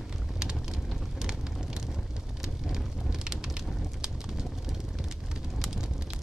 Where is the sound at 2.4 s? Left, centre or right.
Centre.